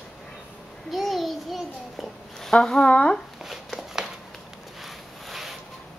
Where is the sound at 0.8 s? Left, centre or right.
Centre.